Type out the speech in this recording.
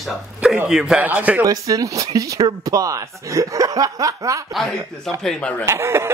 Thank you, Patrick. Listen to your boss. I hate this. I'm paying my rent.